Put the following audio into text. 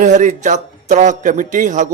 ಹರಿ ಜಾತ್ರಾ ಕಮಿಟಿ ಹಾಗೂ.